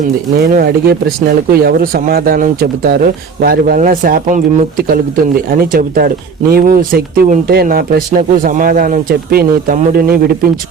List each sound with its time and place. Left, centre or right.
0.3 s speech: right